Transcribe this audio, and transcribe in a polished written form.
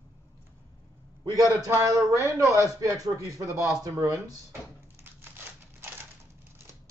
We got a Tyler Randell SPX Rookies for the Boston Bruins.